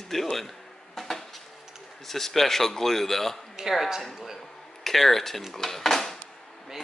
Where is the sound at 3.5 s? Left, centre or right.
Centre.